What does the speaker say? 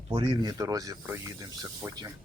По рівній дорозі проїдемося потім.